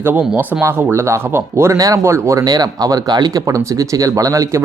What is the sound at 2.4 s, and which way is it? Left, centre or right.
Speech, right.